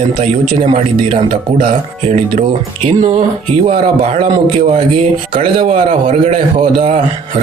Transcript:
ಅಂತ ಯೋಚನೆ ಮಾಡಿದ್ದೀರಾ ಅಂತ ಕೂಡ ಹೇಳಿದ್ರು. ಇನ್ನು ಈ ವಾರ ಬಹಳ ಮುಖ್ಯವಾಗಿ ಕಳೆದ ವಾರ ಹೊರಗಡೆ ಹೋದ.